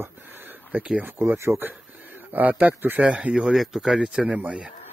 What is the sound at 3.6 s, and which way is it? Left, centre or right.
Speech, centre.